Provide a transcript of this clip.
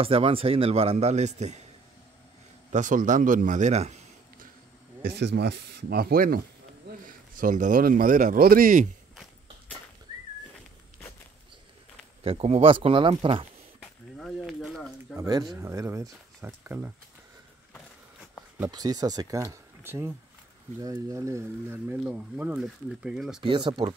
De avance ahí en el barandal este. Está soldando en madera. Este es más bueno. Soldador en madera. Rodri. ¿Cómo vas con la lámpara? A ver, a ver, a ver, sácala. La pusiste a secar. Sí, ya le armé lo... Bueno, le pegué las pieza por